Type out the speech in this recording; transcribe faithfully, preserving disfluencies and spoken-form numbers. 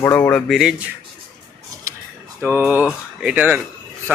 বড় বড় ব্রিজ। তো এটার।